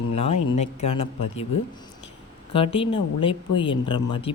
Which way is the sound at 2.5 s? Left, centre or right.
Centre.